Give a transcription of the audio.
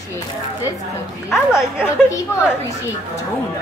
This cookie. I like it. But people appreciate donuts.